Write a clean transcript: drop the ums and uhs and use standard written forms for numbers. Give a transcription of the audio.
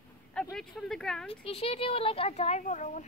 A bridge from the ground. You should do like a dive roll or